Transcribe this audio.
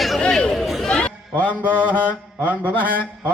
ఓం భోః ఓం భువః.